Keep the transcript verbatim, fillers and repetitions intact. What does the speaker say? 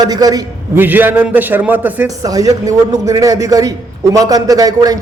अधिकारी विजयानंद शर्मा तसेच सहाय्यक निवडणूक निर्णय अधिकारी उमाकांत गायकवाड.